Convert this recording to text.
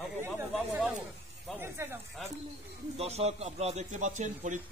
দর্শক, আপনারা দেখতে পাচ্ছেন ফরিদপুর।